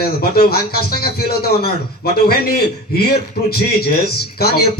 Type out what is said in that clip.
లేదు. ఆయన కష్టంగా ఫీల్ అవుతూ ఉన్నాడు. But when he hear to Jesus, కానీ.